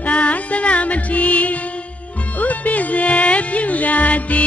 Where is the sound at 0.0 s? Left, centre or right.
Left.